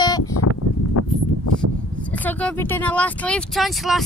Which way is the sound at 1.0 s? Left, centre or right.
Left.